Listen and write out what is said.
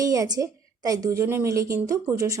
আছে, তাই দুজনে মিলে কিন্তু পুজো।